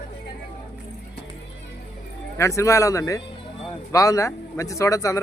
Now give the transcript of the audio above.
ఏమంటే సినిమా ఎలా ఉందండి? బాగుందా? మంచి చూడొచ్చు అందరూ.